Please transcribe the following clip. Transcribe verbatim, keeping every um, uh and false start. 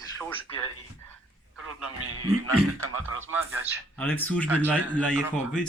Służbie i trudno mi na ten temat rozmawiać. Ale w służbie dla, dla Jehowy.